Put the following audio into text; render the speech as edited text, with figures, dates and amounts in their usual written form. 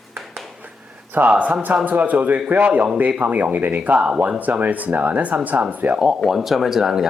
자, 3차 함수가 주어져 있고요. 0 대입하면 0이 되니까 원점을 지나가는 3차 함수야. 원점을 지나가는 그냥.